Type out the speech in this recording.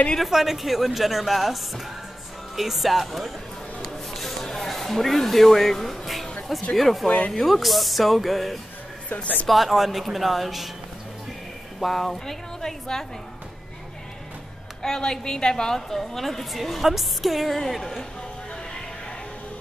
I need to find a Caitlyn Jenner mask. ASAP. What are you doing? That's beautiful. You look so good. Spot on, Nicki Minaj. Wow. I'm making it look like he's laughing. Or like being diabolical. One of the two. I'm scared.